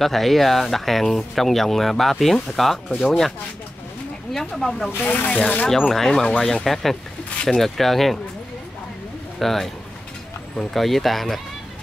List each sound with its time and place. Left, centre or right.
0.0 s speech: centre
5.0 s speech: left
5.7 s speech: centre
9.4 s speech: centre